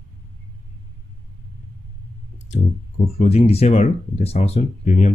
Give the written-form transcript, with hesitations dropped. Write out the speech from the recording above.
তো ক'ত ক্লজিং দিছে বাৰু, এতিয়া চাওঁচোন প্ৰিমিয়াম।